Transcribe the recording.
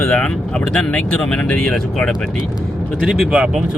தான் அப்படி தான் நினைக்கிறோம். என்னென்னு தெரியல சுக்காடை பற்றி. இப்போ திருப்பி பார்ப்போம்.